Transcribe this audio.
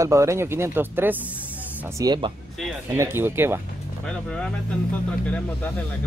Salvadoreño 503, así es, va. Sí, así No me equivoqué, va. Bueno, primeramente nosotros queremos darle las